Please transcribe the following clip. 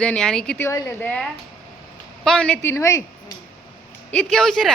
आणि किती वाजले द्या? 2:45 होय. इतक्या उशिरा.